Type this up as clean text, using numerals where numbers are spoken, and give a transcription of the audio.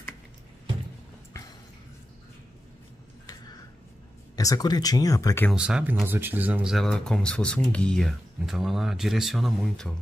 Essa curetinha, para quem não sabe, nós utilizamos ela como se fosse um guia. Então ela direciona muito.